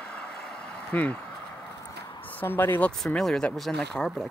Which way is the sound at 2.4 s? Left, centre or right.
Left.